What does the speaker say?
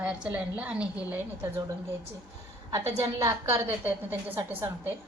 बाहेरच्या लाईनला आणि ही लाईन इथं जोडून घ्यायची. आता ज्यांना आकार देता येत नाही त्यांच्यासाठी सांगते.